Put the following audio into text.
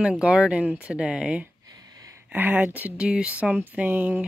In the garden today, I had to do something.